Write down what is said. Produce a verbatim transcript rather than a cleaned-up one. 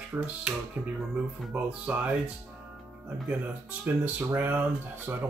So it can be removed from both sides. I'm gonna spin this around so I don't